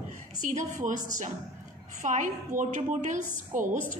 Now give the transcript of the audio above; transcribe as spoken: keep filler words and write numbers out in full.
See the first sum. Five water bottles cost.